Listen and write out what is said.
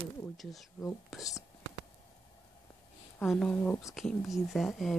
Or just ropes. I know ropes can't be that heavy.